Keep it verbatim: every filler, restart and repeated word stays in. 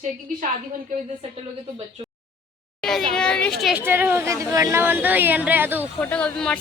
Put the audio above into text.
क्योंकि शादी होने के बाद सेटल हो गए तो बच्चों ಸ್ಟೇಷನರಿ ಹೋಗಿದ್ವಿ ಅಣ್ಣ ಒಂದು ಏನ್ರೆ ಅದು ಫೋಟೋ ಕಾಪಿ.